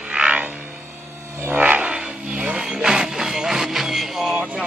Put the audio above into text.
Oh,